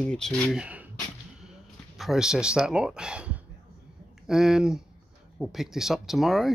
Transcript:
To process that lot, and we'll pick this up tomorrow.